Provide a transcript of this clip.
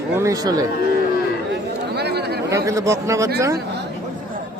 19 হলে। এটাও কিন্তু বকনা বাচ্চা।